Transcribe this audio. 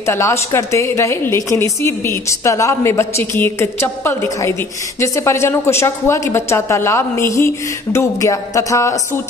तलाश करते रहे, लेकिन इसी बीच तालाब में बच्चे की एक चप्पल दिखाई दी, जिससे परिजनों को शक हुआ कि बच्चा तालाब में ही डूब गया तथा।